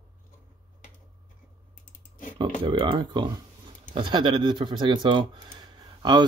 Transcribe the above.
Oh, there we are. Cool. I thought that I did it for a second. So I was